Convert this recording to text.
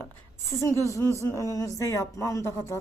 Sizin gözünüzün önünüzde yapmam daha da